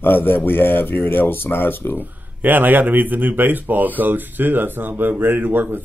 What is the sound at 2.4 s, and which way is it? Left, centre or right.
Speech, right.